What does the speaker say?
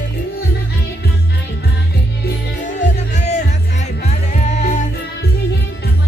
คือนักไอ้ฮักไอ้ผาแดง คือนักไอ้ฮักไอ้ผาแดง แห้งกับบ่